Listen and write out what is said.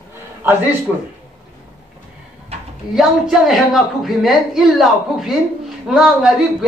عزیز کُن، ینگ چنگ ہے ن٘ا کھوکفی مین، الا کھوکفی اِن، ن٘ا ن٘ری گوے۔